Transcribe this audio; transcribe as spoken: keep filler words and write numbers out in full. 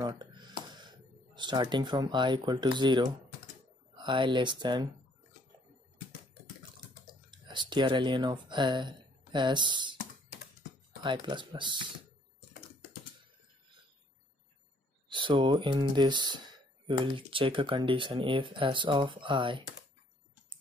Not. Starting from I equal to zero, I less than strlen of S I plus plus. So in this we will check a condition. If s of I